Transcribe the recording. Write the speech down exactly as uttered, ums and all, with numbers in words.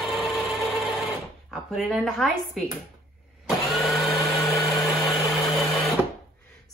I'll put it into high speed.